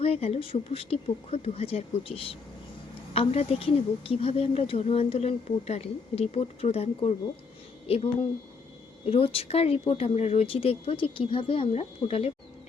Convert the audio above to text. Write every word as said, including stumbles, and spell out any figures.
হয়ে গেল সুপুষ্টি পক্ষ দু হাজার পঁচিশ। আমরা দেখে নেব কিভাবে আমরা জন আন্দোলন পোর্টালে রিপোর্ট প্রদান করব এবং রোজকার রিপোর্ট আমরা রোজই দেখব যে কিভাবে আমরা পোর্টালে।